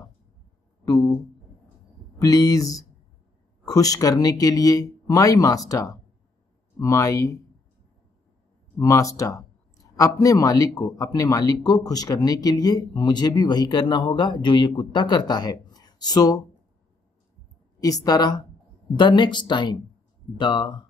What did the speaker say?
To please, खुश करने के लिए, my master, my master, अपने मालिक को खुश करने के लिए मुझे भी वही करना होगा जो ये कुत्ता करता है। सो इस तरह, the next time, the